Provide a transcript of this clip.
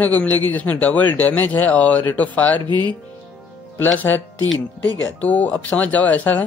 को मिलेगी, जिसमें डबल डैमेज है और rate of fire भी प्लस है 3, ठीक है। तो अब समझ जाओ ऐसा है।